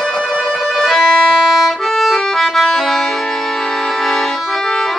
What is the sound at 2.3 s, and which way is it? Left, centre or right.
Music, centre.